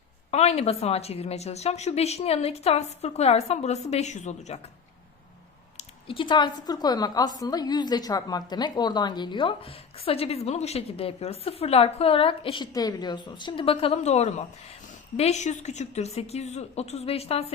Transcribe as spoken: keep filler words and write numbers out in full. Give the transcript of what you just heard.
Aynı basamağa çevirmeye çalışacağım. Şu beşin yanına iki tane sıfır koyarsam burası beş yüz olacak. iki tane sıfır koymak aslında yüz ile çarpmak demek. Oradan geliyor. Kısaca biz bunu bu şekilde yapıyoruz. Sıfırlar koyarak eşitleyebiliyorsunuz. Şimdi bakalım doğru mu? beş yüz küçüktür sekiz yüz otuz beşten.